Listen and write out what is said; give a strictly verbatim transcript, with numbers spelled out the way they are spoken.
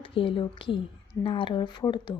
गेलो की नारळ फोडतो.